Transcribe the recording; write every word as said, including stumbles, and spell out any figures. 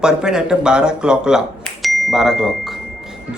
Perfect at बारा क्लॉकला, बारा clock.